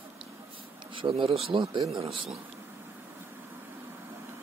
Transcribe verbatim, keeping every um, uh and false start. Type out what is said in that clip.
Що наросло, те й наросло.